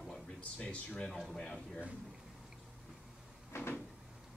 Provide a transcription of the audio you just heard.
What rib space you're in all the way out here.